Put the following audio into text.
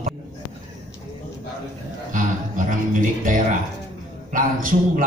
Nah, barang milik daerah langsung.